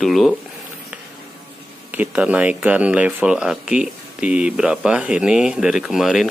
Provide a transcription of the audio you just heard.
Dulu kita naikkan level aki di berapa ini dari kemarin.